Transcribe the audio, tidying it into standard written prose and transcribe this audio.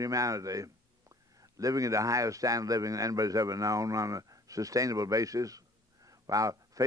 Humanity, living at the highest standard of living anybody's ever known on a sustainable basis, while